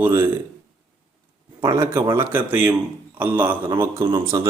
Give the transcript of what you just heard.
ஒரு பழக்க வழக்கத்தையும் அல்லாஹ் நமக்கும் நம் சந்த.